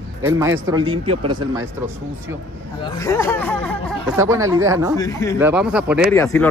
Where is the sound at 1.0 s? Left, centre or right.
Right.